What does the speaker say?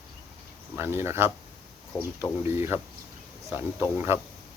ประมาณนี้นะครับ คมตรงดีครับ สันตรงครับ